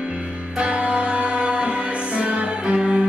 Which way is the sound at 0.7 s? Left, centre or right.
Right.